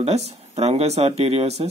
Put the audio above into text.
As truncus arteriosus.